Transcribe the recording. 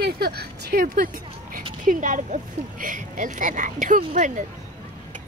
చేప తినడానికి వస్తుంది, వెళ్తే నాటం.